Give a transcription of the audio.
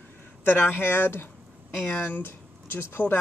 that I had and just pulled